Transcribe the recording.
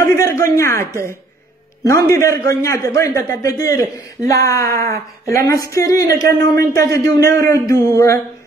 Non vi vergognate, non vi vergognate, voi andate a vedere la mascherina che hanno aumentato di 1,2 euro.